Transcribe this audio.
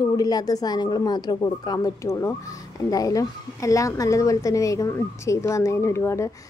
ചൂടില്ലാത്ത സാധനങ്ങൾ മാത്രമേ കൊടുക്കാൻ പറ്റുള്ളൂ. എന്തായാലും എല്ലാം നല്ലതുപോലെ തന്നെ വേഗം ചെയ്തു വന്നതിന് ഒരുപാട്.